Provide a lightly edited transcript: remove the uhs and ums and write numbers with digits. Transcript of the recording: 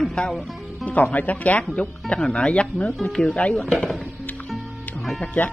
Sao nó còn hơi chát chát một chút, chắc là nãy dắt nước nó chưa ấy quá, còn hơi chát chát.